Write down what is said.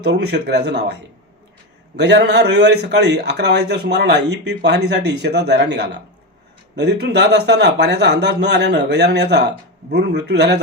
तरुण शेतकऱ्याचं नाव आहे. गजानन हा रविवारी सकाळी 11 वाजेच्या सुमाराला ई पीक पाहणीसाठी शेतात जायला निघाला. नदीतून जात असताना पाण्याचा अंदाज न आल्यानं गजानन याचा बुडून मृत्यू झाल्याचा.